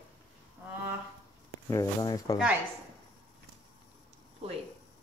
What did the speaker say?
Yeah, that's a nice color. Guys, please.